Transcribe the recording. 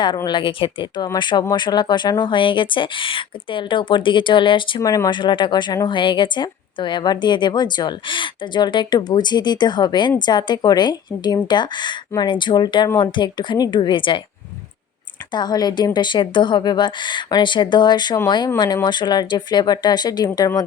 দারুণ লাগে খেতে। তো আমার সব মশলা কষানো হয়ে গেছে, তেলটা উপর দিকে চলে আসছে, মানে মশলাটা কষানো হয়ে গেছে। তো এবার দিয়ে দেব জল। তো জলটা একটু বুঝিয়ে দিতে হবে যাতে করে ডিমটা মানে ঝোলটার মধ্যে একটুখানি ডুবে যায়, তাহলে ডিমটা সেদ্ধ হবে বা মানে সেদ্ধ হওয়ার সময় মানে মশলার যে ফ্লেভারটা আসে ডিমটার মধ্যে।